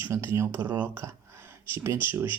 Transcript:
Świątynią Proroka, jeśli piętrzyły się.